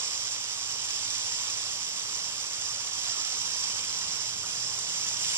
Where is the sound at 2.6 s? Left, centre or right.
Right.